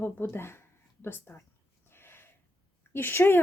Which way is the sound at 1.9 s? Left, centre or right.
Left.